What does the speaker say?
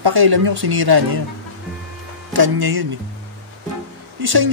Pakialam nyo kung sinira niya yun. Kanya yun eh. Yung sa inyo.